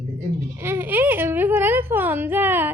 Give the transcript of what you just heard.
MB. MB phone যা।